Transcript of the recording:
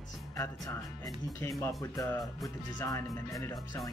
At the time, and he came up with the design and then ended up selling.